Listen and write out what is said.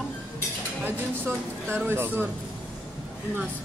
Один сорт, второй сорт у нас.